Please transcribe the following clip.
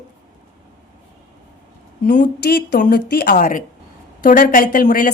196. தொடர் கழித்தல் முறையில்.